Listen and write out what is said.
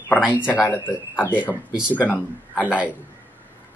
പ്രണയിച്ച കാലത്ത് അദ്ദേഹം പിശുക്കനൊന്നും അല്ലായിരുന്നു.